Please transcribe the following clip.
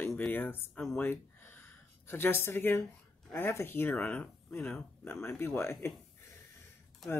Videos. I'm way congested again. I have the heater on it, you know, that might be why. But